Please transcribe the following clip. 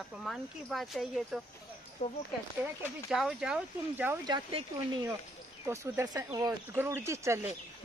अपमान की बात है ये तो। तो वो कहते हैं कि अभी जाओ जाओ, तुम जाओ, जाते क्यों नहीं हो? तो सुदर्शन वो गरुड़ जी चले।